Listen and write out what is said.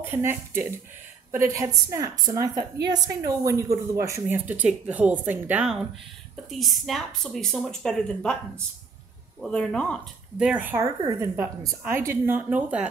Connected, but it had snaps. And I thought, yes, I know when you go to the washroom, you have to take the whole thing down, but these snaps will be so much better than buttons. Well, they're not. They're harder than buttons. I did not know that.